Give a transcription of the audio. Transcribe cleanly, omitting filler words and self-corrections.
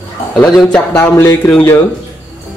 ឥឡូវយើងចាប់ដើមលាយគ្រឿងយើង។